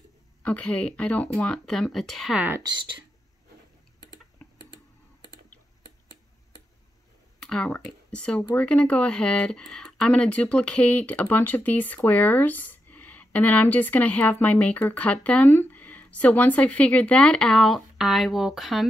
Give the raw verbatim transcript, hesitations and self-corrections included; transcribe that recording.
Okay, I don't want them attached. All right, so we're gonna go ahead. I'm gonna duplicate a bunch of these squares, and then I'm just gonna have my maker cut them. So once I figured that out, I will come